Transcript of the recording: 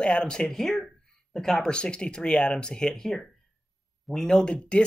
Atoms hit here, the copper 63 atoms hit here. We know the